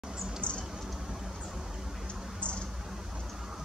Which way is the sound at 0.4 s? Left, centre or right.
Left.